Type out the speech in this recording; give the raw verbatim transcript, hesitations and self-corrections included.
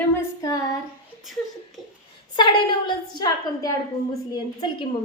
नमस्कार. साडे नऊलाच शाकन ते अडकून बसली आणि चल की मग.